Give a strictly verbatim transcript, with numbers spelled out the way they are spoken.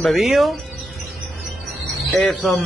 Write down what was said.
Bebido. Eso.